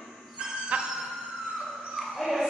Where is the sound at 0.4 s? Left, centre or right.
Right.